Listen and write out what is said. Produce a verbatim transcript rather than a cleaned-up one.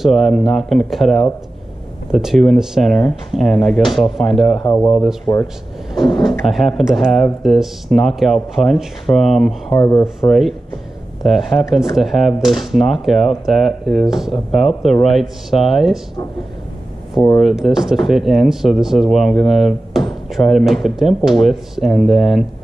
So I'm not gonna cut out the two in the center, and I guess I'll find out how well this works. I happen to have this knockout punch from Harbor Freight that happens to have this knockout that is about the right size for this to fit in. So this is what I'm gonna try to make a dimple with, and then